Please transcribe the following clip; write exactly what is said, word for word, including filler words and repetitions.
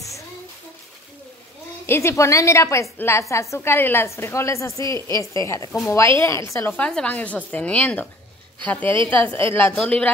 Y si pones, mira, pues las azúcar y las frijoles así, este, como va a ir el celofán, se van a ir sosteniendo. Jateaditas, eh, las dos libras.